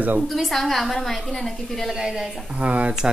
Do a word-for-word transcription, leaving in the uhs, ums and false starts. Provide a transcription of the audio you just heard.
जाऊ. तुम्ही सांगा, आम्हाला माहिती नाही नक्की फिरायला काय जायचं. हा, चालेल.